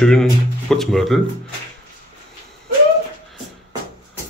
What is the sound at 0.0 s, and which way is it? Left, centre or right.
Speech, centre.